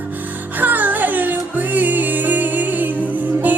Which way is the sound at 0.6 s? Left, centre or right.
Right.